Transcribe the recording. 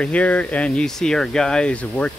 Here, and you see our guys working.